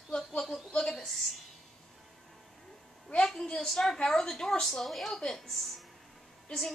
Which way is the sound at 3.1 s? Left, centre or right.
Left.